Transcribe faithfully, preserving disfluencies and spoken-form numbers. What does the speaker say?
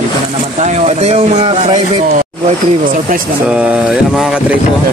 Dito na naman tayo. Ito yung mga private boy tribo. Surprise naman. So, yan mga katribo.